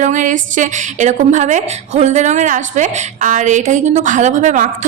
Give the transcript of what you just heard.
রঙের এসছে, এরকমভাবে হলদে রঙের আসবে। আর এটাকে কিন্তু ভালোভাবে মাখতে।